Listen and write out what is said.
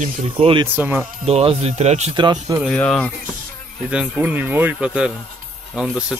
Tim prikolicama dolazi treći traktor, a ja idem punim moj pa teram. A onda se